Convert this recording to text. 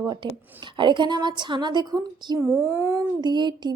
বটে। আর এখানে আমার ছানা দেখুন কি মন দিয়ে টিভি।